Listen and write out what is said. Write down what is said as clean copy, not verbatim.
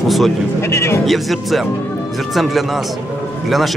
Сотню є взірцем, взірцем для нас, для наших.